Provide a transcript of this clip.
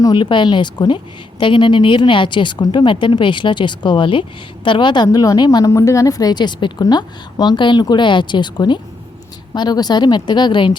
ఉల్లిపాయలను వేసుకొని తగినన్ని నీరుని యాడ్ చేసుకుంటూ మెత్తని పేస్ట్లా చేసుకోవాలి. తర్వాత అందులోనే మనం ముందుగానే ఫ్రై చేసి పెట్టుకున్న వంకాయలను కూడా యాడ్ చేసుకొని మరొకసారి మెత్తగా గ్రైండ్.